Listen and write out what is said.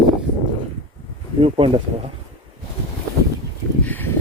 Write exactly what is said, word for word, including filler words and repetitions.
View point आसा.